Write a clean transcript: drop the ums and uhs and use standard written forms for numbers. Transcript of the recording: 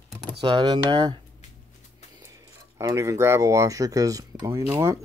That's that in there. I don't even grab a washer because, well, you know what?